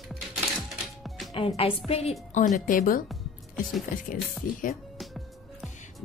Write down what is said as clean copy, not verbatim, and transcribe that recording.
And I spread it on the table, as you guys can see here.